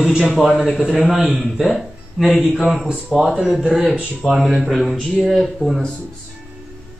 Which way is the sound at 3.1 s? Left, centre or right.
Centre.